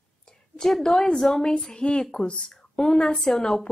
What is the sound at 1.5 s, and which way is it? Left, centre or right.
A woman's voice, left.